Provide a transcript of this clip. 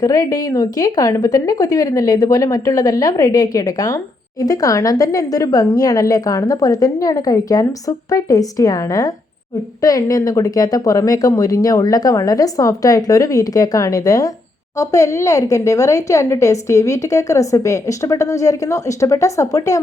Ready. നോക്കി, കാണുമ്പോൾ തന്നെ കൊതി വരുന്നില്ലേ? ഇതുപോലെ മറ്റുള്ളതെല്ലാം റെഡിയാക്കി എടുക്കാം. ഇത് കാണാൻ തന്നെ എന്തൊരു ഭംഗിയാണല്ലേ? കാണുന്ന പോലെ തന്നെയാണ് കഴിക്കാനും സൂപ്പർ ടേസ്റ്റിയാണ്. ഒട്ടും എണ്ണയൊന്നും കുടിക്കാത്ത, പുറമേയൊക്കെ മുരിഞ്ഞ ഉള്ളൊക്കെ വളരെ സോഫ്റ്റ് ആയിട്ടുള്ളൊരു വീറ്റ് കേക്കാണിത്. അപ്പോൾ എല്ലാവർക്കും എന്റെ variety and tasty wheat cake recipe ഇഷ്ടപ്പെട്ടെന്ന് വിചാരിക്കുന്നു. ഇഷ്ടപ്പെട്ട സപ്പോർട്ട് ചെയ്യാൻ.